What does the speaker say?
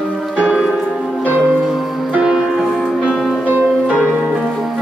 (no speech)